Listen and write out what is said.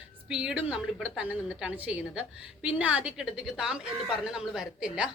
സ്പീഡും നമ്മൾ ഇവിടെ തന്നെ നിന്നിട്ടാണ് ചെയ്യുന്നത്. പിന്നെ ആദ്യം കിടത്തിക്ക് താം എന്ന് പറഞ്ഞ് നമ്മൾ വരത്തില്ല.